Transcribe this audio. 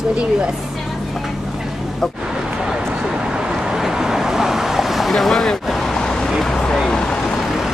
20 US.